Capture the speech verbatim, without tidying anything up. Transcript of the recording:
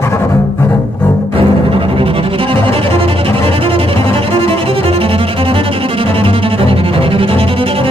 (no speech)